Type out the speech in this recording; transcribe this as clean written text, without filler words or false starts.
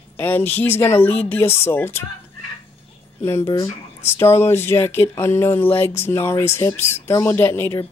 And he's gonna lead the assault. Remember, Star-Lord's jacket, unknown legs, Nare's hips, thermal detonator,